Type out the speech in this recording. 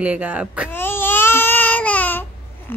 मिलेगा आपको।